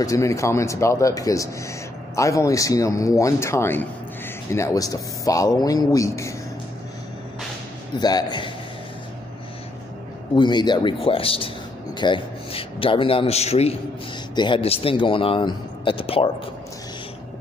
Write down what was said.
Many comments about that because I've only seen them one time, and that was the following week that we made that request. Okay, driving down the street, they had this thing going on at the park.